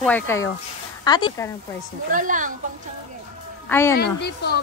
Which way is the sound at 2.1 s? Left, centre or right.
Right.